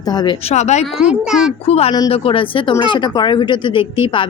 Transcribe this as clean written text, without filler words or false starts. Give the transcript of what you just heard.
হবে। সবাই খুব খুব খুব আনন্দ করেছে, তোমরা সেটা পরের ভিডিওতে দেখতেই পাবে।